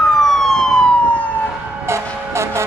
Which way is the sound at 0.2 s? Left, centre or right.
Centre.